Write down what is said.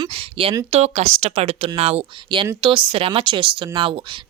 ఎంతో కష్టపడుతున్నావు, ఎంతో శ్రమ చేస్తున్నావు.